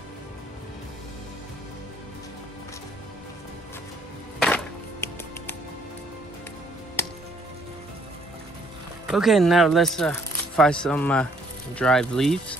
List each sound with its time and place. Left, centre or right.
7.0 s music: centre
9.0 s speech: centre